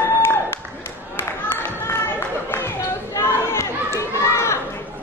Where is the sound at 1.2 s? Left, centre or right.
Left.